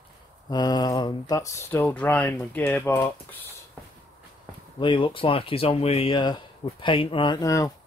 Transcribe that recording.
That's still drying my gearbox. Lee looks like he's on with paint right now.